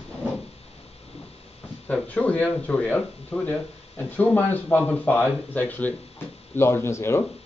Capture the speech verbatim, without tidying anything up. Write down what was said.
So I have two here and two here, and two there, and two minus one point five is actually larger than zero.